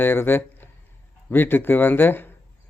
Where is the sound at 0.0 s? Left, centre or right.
Left.